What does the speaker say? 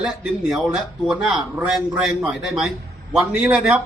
และดินเหนียวและตัวหน้าแรงๆหน่อยได้ไหม วันนี้เลยนะครับ